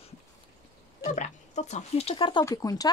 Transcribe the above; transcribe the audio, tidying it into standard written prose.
Dobra, to co? Jeszcze karta opiekuńcza.